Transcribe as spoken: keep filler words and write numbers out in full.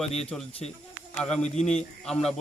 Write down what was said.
দিয়ে চলছে। আগামী দিনে আমরা।